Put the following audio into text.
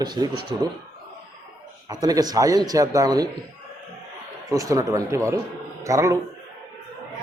శ్రీకృష్ణుడు అతనికి సాయం చేద్దామని చూస్తున్నటువంటి వారు కర్రలు.